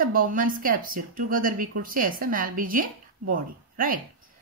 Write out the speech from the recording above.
Bowman's capsule. Together we could say as a Malpighian body, right?